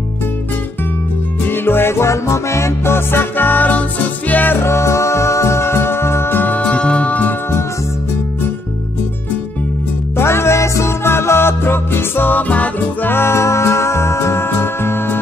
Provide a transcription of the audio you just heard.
Y luego al momento sacaron sus fierros. Tal vez uno al otro quiso madrugar.